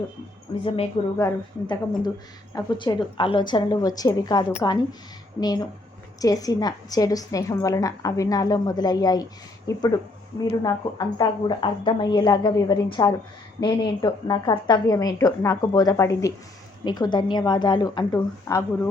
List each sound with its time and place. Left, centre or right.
1.2 s a woman's voice: centre